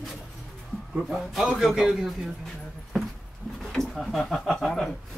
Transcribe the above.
Group. Oh, okay.